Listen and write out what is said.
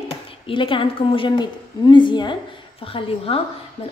الا كان عندكم مجمد مزيان فخليوها. من.